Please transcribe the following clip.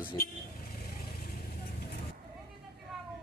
Sini.